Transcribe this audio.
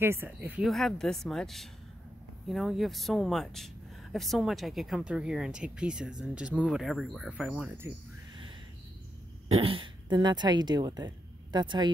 Like I said, if you have this much, you know, you have so much. I have so much I could come through here and take pieces and just move it everywhere if I wanted to. Then that's how you deal with it. That's how you